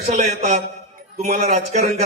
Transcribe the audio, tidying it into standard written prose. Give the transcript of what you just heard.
कशाला येतात? तुम्हाला राजकारण.